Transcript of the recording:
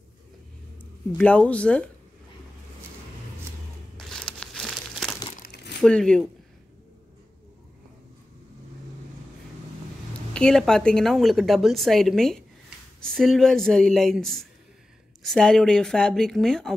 Blouse full view. கீழே பார்த்தீங்கன்னா உங்களுக்கு டபுள் சைடுமே சில்வர் ஜரி லைன்ஸ். சாரியோடைய ஃபேப்ரிக்குமே.